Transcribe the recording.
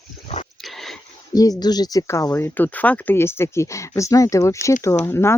Є дуже цікаві. Тут факти є такі. Ви знаєте, взагалі-то.